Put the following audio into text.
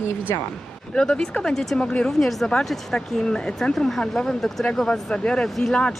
Nie widziałam. Lodowisko będziecie mogli również zobaczyć w takim centrum handlowym, do którego Was zabiorę, Village.